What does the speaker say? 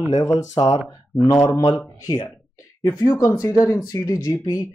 Levels are normal here. If you consider in CDGP,